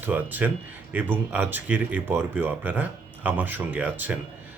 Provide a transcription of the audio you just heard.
আছেন এবং আজকের এ পর্বেও আপনারা আমার সঙ্গে আছেন।